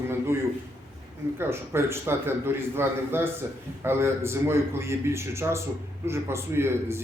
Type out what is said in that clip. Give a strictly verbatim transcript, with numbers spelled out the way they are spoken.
Рекомендую, не кажу, що перечитати до Різдва не вдасться, але зимою, коли є більше часу, дуже пасує.